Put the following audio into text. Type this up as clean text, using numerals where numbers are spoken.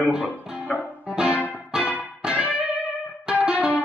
Helemaal goed. Ja.